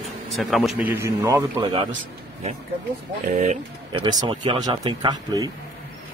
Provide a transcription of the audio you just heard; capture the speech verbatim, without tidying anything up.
Central multimídia de nove polegadas, né? É, a versão aqui ela já tem CarPlay.